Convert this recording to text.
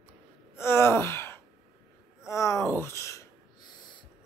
Ugh. Ouch.